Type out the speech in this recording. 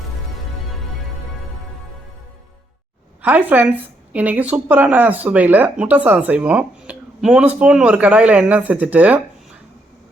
Hi friends, இன்றைக்கி சூப்பரான சுவையில் முட்டை சாதம் செய்வோம். 3 ஸ்பூன் ஒரு கடாயில் எண்ணெய் சேர்த்துட்டு.